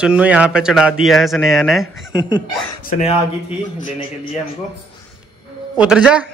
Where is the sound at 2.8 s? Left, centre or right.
Left.